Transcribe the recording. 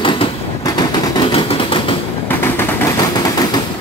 (no speech)